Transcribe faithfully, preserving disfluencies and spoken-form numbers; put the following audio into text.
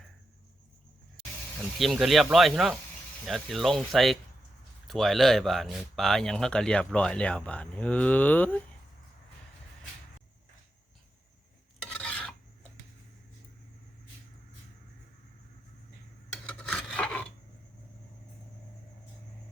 น้ำจิ้มก็เรียบร้อยพี่น้องเดี๋ยวจะลงใส่ ถ้วยเลยบาดนี้ปลาหยังเขาก็เรียบร้อยแล้วบาดนี้เอ้ย